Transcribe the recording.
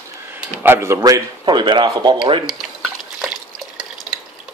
Over to the red, probably about half a bottle of red.